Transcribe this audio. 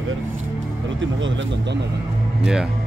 El último juego de Landon Donovan. Yeah.